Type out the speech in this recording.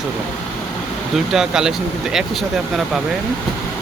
Showroom. দুইটা collection কিন্তু একই সাথে আপনারা পাবেন।